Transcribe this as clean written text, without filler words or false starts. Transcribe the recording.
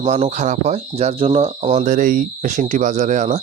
মানও খারাপ হয়, যার জন্য আমাদের এই মেশিনটি বাজারে আনা।